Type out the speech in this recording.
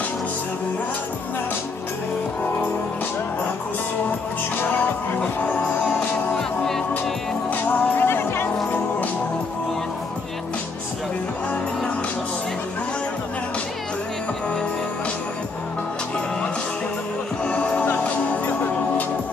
Собирай меня по кусочкам. Собирай меня, собирай меня.